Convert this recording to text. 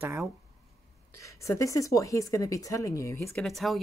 out. So this is what he's going to be telling you. He's going to tell